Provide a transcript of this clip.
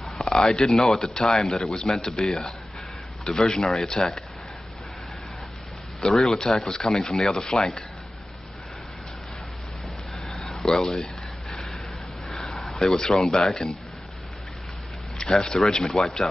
I didn't know at the time that it was meant to be a diversionary attack. The real attack was coming from the other flank. Well, they were thrown back and half the regiment wiped out.